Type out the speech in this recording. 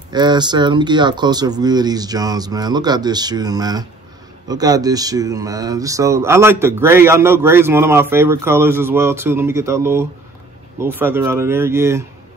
Yes, sir. Let me get y'all a closer view of these Johns, man. Look at this shoe, man. Look at this shoe, man. So I like the gray. I know gray is one of my favorite colors as well, too. Let me get that little feather out of there. Yeah.